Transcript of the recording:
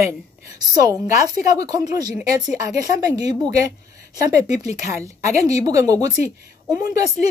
So ngafika kwi-conclusion ethi ake mhlambe ngiyibuke mhlambe biblical, ake ngiyibuke ngokuthi umuntu wesilisa.